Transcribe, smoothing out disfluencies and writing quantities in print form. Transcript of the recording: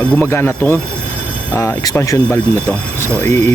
Gumagana tong expansion valve na to. So